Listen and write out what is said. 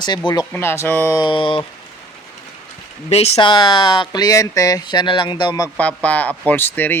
Kasi bulok na. So, based sa kliyente, siya na lang daw magpapa-upholstery.